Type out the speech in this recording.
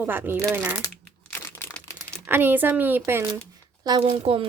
แบบนี้เลยนะ อันนี้จะมีเป็นลายวงกลม